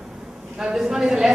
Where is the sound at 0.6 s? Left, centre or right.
Centre.